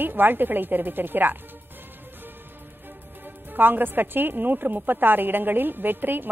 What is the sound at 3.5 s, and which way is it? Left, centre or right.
A woman's voice, right.